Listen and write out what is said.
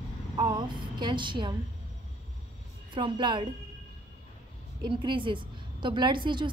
Of calcium from blood increases. तो blood से जो